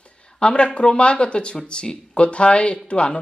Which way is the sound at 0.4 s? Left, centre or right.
Left.